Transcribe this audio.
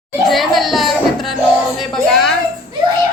जय मल्हार मित्रांनो, हे बघा.